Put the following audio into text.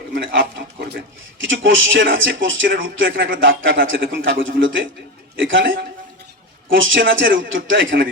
মানে আপডেট করবেন। কিছু কোশ্চেন আছে, কোশ্চেনের উত্তর এখানে একটা দাগ কাটা আছে, দেখুন কাগজগুলোতে এখানে কোশ্চেন আছে, এর উত্তরটা এখানে।